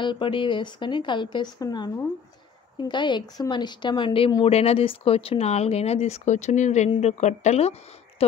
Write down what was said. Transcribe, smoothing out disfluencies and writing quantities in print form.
పొడి వేసుకొని కలిపేసుకున్నాను. ఇంకా ఎగ్స్ మన ఇష్టం అండి, 3 అయినా తీసుకోవచ్చు, 4 అయినా తీసుకోవచ్చు. నేను 2 కట్టలు.